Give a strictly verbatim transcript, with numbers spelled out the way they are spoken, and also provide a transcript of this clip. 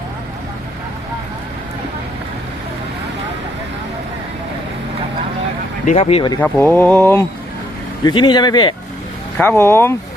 ดีครับพี่สวัสดีครับผม อยู่ที่นี่ใช่ไหมพี่ ครับผม